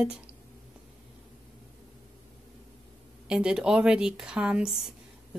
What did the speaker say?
And it already comes